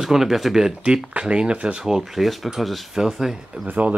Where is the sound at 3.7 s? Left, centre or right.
Right.